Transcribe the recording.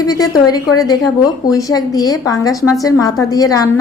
রেসিপিতে তৈরি করে দেখাবো পুঁই শাক দিয়ে পাঙ্গাস মাছের মাথা দিয়ে রান্না।